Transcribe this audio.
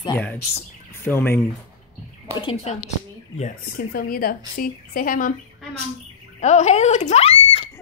Yeah, it's filming. It can film. Yes. It can film you though. See? Say hi, Mom. Hi, Mom. Oh, hey, look. It's